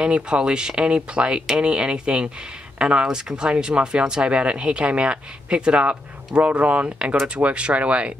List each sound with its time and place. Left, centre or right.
0.0 s speech: right